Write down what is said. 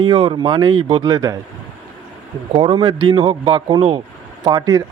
মানেই বদলে দেয়। গরমের দিন হোক বা কোনো পার্টির।